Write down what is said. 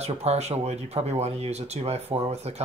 For partial wood, you probably want to use a 2x4 with a